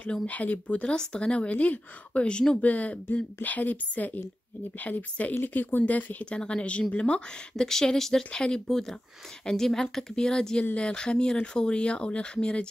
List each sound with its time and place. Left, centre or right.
0.3 s a woman's voice: left
2.6 s a woman's voice: left
6.2 s a woman's voice: left
7.5 s a woman's voice: centre